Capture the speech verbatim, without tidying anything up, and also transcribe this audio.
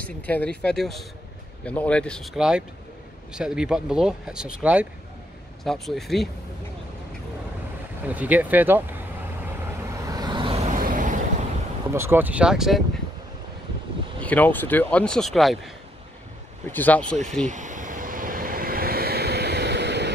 In Tenerife videos, you're not already subscribed, just hit the wee button below, hit subscribe, it's absolutely free. And if you get fed up with my Scottish accent, you can also do unsubscribe, which is absolutely free.